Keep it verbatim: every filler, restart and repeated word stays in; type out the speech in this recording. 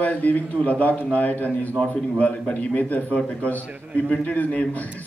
Is leaving to Ladakh tonight and he's not feeling well, but he made the effort because we printed his name.